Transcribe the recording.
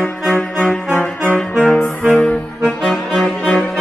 (no speech)